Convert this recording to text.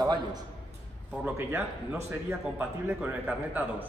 Caballos, por lo que ya no sería compatible con el carnet A2.